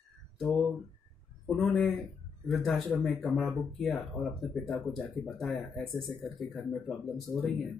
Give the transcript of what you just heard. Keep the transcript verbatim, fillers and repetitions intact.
तो उन्होंने वृद्धाश्रम में एक कमरा बुक किया और अपने पिता को जाके बताया ऐसे ऐसे करके घर में प्रॉब्लम्स हो रही हैं।